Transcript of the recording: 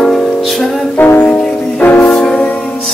Try to make it your face.